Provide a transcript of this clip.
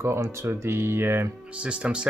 Go onto the system.